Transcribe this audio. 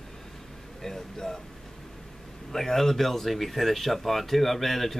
And I got other builds to be finished up on too. I ran into